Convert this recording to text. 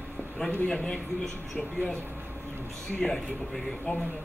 Πρόκειται για μια εκδήλωση της οποίας η ουσία και το περιεχόμενο.